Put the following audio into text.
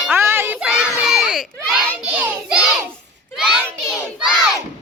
Alright, you face me. 26, 25.